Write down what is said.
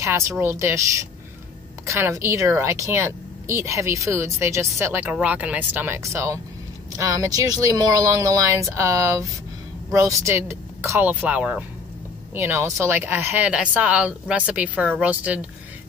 Casserole dish kind of eater. I can't eat heavy foods. They just sit like a rock in my stomach. So it's usually more along the lines of roasted cauliflower, you know. So like a head, I saw a recipe for a roasted